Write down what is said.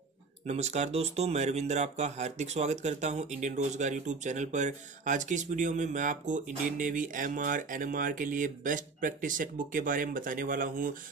नमस्कार दोस्तों, मैं रविंद्र आपका हार्दिक स्वागत करता हूं इंडियन रोजगार यूट्यूब चैनल पर। आज की इस वीडियो में मैं आपको Indian navy MR NMR के लिए best practice set book के बारे में बताने वाला हूं।